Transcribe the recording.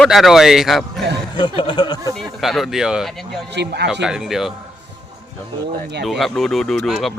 สอร่อยครับ ขาดรสเดียว ชิมเอา ครับ ชิม ขาดอย่างเดียว โอ้เงียบ ดูครับดูดูดูดูครับ